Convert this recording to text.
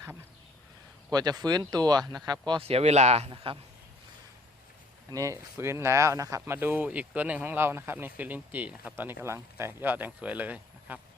ครับ กว่าจะฟื้นตัวนะครับ ก็เสียเวลานะครับ อันนี้ฟื้นแล้วนะครับ มาดูอีกตัวหนึ่งของเรานะครับ นี่คือลิ้นจี่นะครับ ตอนนี้กำลังแตกยอดอย่างสวยเลยนะครับ